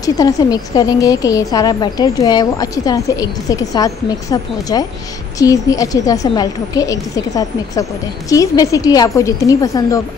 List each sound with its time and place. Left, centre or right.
0.0 s a woman's voice: centre